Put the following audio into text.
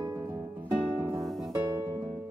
(no speech)